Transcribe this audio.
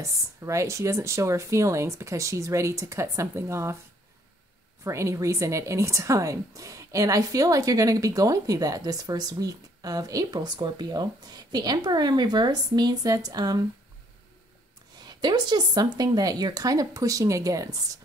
Right? She doesn't show her feelings because she's ready to cut something off for any reason at any time. And I feel like you're going to be going through that this first week of April, Scorpio. The Emperor in reverse means that there's just something that you're kind of pushing against.